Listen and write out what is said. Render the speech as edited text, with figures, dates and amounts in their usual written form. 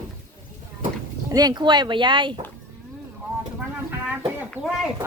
เลี้ยงควายบ่ยาย อ๋อสมานำหาเรียกกล้วย